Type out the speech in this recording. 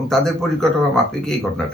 তাদের পরিকল্পনা মাফিক এই ঘটনাটা।